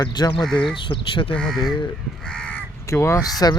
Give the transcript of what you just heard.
राज्यामध्ये स्वच्छतेमध्ये किंवा 7.